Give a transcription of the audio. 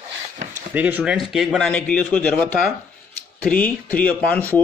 देखिए students, cake बनाने के लिए उसको ज़रूरत था 3 3/4।